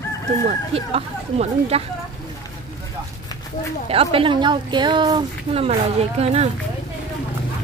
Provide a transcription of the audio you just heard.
Tôi mở thị tôi mở luôn ra. Cái ốp bên lăng nhau kéo nó mà là gì cơ nè.